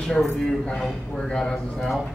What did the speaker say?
Share with you kind of where God has us now.